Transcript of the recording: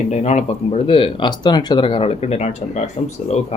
இன்றைய நாளை பார்க்கும்பொழுது அஸ்த நட்சத்திரக்காரர்களுக்கு இன்றைய நாள் சந்திராஷ்டம். சிலவு.